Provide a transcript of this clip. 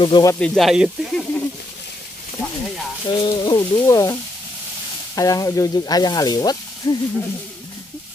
Gawat dijahit. Dua. Hayang jujuk hayang ngaliwet.